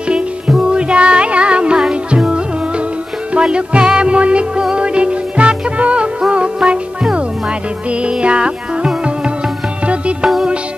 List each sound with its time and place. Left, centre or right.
0.1 s music: centre